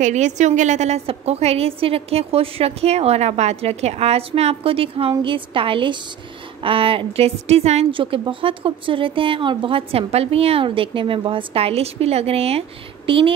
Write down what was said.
खैरियत से होंगे। अल्लाह ताला सबको खैरियत से रखे, खुश रखे और आबाद रखे। आज मैं आपको दिखाऊंगी stylish dress design जो कि बहुत खूबसूरत हैं और बहुत सिंपल भी हैं और देखने में बहुत स्टाइलिश भी लग रहे हैं। टीन।